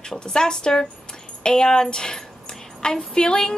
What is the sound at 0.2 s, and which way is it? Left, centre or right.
A woman's voice, left.